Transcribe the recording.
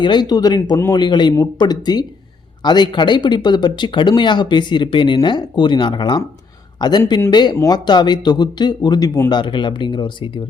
இறை தூதரின் பொன்மொழிகளை முற்படுத்தி அதை கடைபிடிப்பது பற்றி கடுமையாக பேசியிருப்பேன் என கூறினார்களாம். அதன் பின்பே முவத்தாவை தொகுத்து உறுதி பூண்டார்கள் அப்படிங்கிற ஒரு செய்தி வருது.